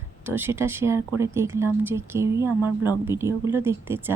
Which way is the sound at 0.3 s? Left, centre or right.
Centre.